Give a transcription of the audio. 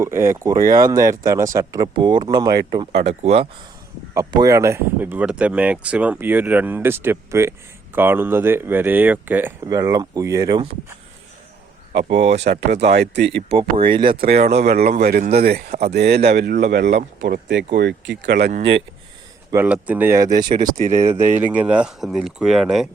കുറയാൻ നേരത്താണ് ഷട്ടർ പൂർണ്ണമായിട്ടും അടക്കുക. അപ്പോഴാണ് ഇവിടുത്തെ മാക്സിമം ഈ ഒരു 2 സ്റ്റെപ്പ് കാണുന്നത് വരെയൊക്കെ വെള്ളം ഉയരും. അപ്പോൾ ഷട്ടർ താഴ്ത്തി ഇപ്പോൾ പുഴയിൽ എത്രയാണോ വെള്ളം വരുന്നത് അതേ ലെവലിലുള്ള വെള്ളം പുറത്തേക്ക് ഒഴുക്കിക്കളഞ്ഞ് വെള്ളത്തിന്റെ ഏകദേശം ഒരു സ്ഥിരതയിലിങ്ങനെ നിൽക്കുകയാണ്.